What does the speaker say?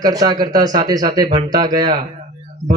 કરતા કરતા સાથે સાથે ભણતા ગયા.